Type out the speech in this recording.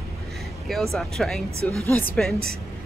Girls are trying to not spend.